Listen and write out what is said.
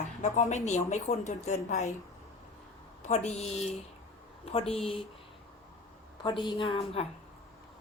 แล้วก็ไม่เหนียวไม่ข้นจนเกินไป พอดี พอดี พอดีงามค่ะ